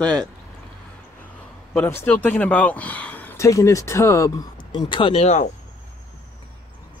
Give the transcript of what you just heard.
That. But I'm still thinking about taking this tub and cutting it out.